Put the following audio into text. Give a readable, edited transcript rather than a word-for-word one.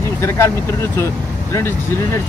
చిరకాల మిత్రుడు శ్రీరెడ్డి.